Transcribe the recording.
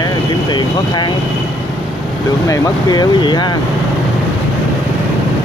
Kiếm tiền khó khăn, đường này mất kia quý vị ha.